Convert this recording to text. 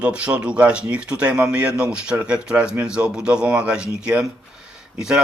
Do przodu gaźnik. Tutaj mamy jedną uszczelkę, która jest między obudową a gaźnikiem. I teraz